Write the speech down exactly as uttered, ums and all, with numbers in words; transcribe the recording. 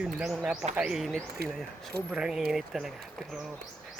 Yun lang, napakainit. Tingnan nyo. Sobrang init talaga. Pero